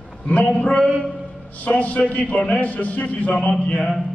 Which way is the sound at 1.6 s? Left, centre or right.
Left.